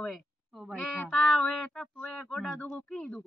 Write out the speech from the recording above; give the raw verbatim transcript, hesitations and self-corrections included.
होए। तो भाई गे ता होए तप होए गोडा दुखो की दुखो।